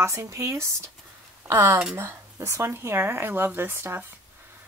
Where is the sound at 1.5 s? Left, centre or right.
Right.